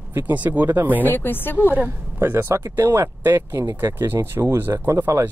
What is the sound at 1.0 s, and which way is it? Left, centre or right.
Speech, left.